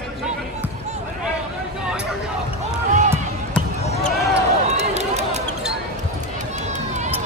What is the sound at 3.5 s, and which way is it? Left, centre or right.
Basketball bounce, left.